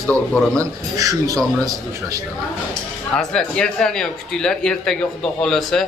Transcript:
Olib boraman, shu inson bilan sizni uchrashtiraman. Azizlar, ertani ham kutinglar. Ertaga, xudo xolasa.